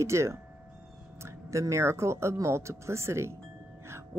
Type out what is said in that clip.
Do. The miracle of multiplicity.